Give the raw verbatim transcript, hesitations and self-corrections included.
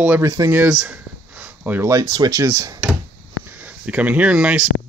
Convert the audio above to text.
Everything is, all your light switches. You come in here, nice.